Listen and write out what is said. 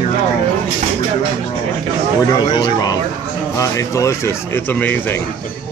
We're doing it totally wrong. It's delicious. It's amazing.